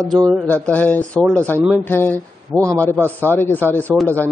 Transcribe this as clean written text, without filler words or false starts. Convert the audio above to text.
जो रहता है सोल्ड असाइनमेंट है, वो हमारे पास सारे के सारे सोल्ड असाइनमेंट।